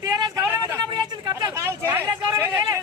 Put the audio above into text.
TRS government ఉన్నప్పుడు చేసింది కబ్జాలు. కాంగ్రెస్ గవర్నమెంట్ చేయలే.